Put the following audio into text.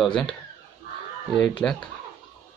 8 lakh.